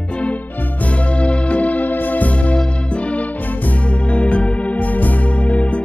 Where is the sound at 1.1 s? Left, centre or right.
Left.